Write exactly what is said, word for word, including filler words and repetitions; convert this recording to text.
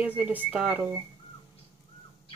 Резали старую.